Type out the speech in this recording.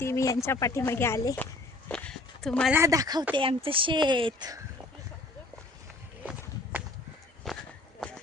ती मी यांच्या पाठीमागे आले, तुम्हाला दाखवते आमचं शेत.